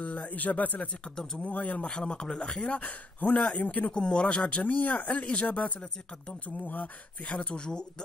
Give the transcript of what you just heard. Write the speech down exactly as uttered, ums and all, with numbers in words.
الإجابات التي قدمتموها هي المرحلة ما قبل الأخيرة. هنا يمكنكم مراجعة جميع الإجابات التي قدمتموها في حالة وجود.